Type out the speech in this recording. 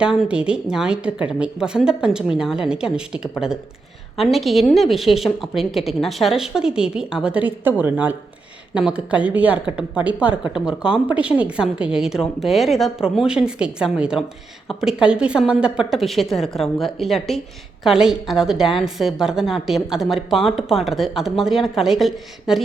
8ஆம் தேதி ஞாயிற்றுக்கிழமை வசந்த பஞ்சமி நாள் அன்னைக்கு அனுஷ்டிக்கப்படுது. அன்னைக்கு என்ன விசேஷம் அப்படின்னு கேட்டிங்கன்னா, சரஸ்வதி தேவி அவதரித்த ஒரு நாள். நமக்கு கல்வியாக இருக்கட்டும், படிப்பாக இருக்கட்டும், ஒரு காம்படிஷன் எக்ஸாமுக்கு எழுதுகிறோம், வேறு ஏதாவது ப்ரொமோஷன்ஸ்க்கு எக்ஸாம் எழுதுகிறோம், அப்படி கல்வி சம்மந்தப்பட்ட விஷயத்தில் இருக்கிறவங்க, இல்லாட்டி கலை, அதாவது டான்ஸு, பரதநாட்டியம், அது மாதிரி பாட்டு பாடுறது, அது மாதிரியான கலைகள் நிறைய.